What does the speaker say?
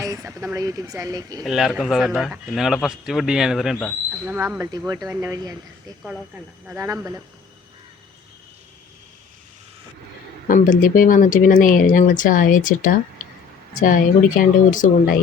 അപ്പോൾ നമ്മുടെ യൂട്യൂബ് ചാനലിലേക്ക് എല്ലാവർക്കും സ്വാഗതം. പിന്നെ ഞങ്ങളുടെ first wedding anniversary ഉണ്ടാ. അപ്പോൾ നമ്മൾ അമ്പലത്തിൽ പോയിട്ട് വന്ന വഴിയാണ്. കുളമൊക്കെ ഉണ്ടോ, അതാണ് അമ്പലം. അമ്പലത്തിൽ പോയി വന്നിട്ട് പിന്നെ നേരെ ഞങ്ങൾ ചായ വെച്ചിട്ടാ. ചായ കുടിക്കാണ്ട് ഒരു സുഖമുണ്ടായി.